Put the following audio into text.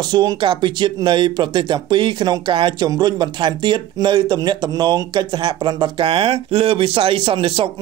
សួងការពារជាតិនៃប្រទេសទាំងពីរក្នុងការជំរុញបន្ថែមទៀតនៅទំនាក់ទំនងកិច្ចសហប្រតិបត្តិការលើវិស័យសន្តិសុខ។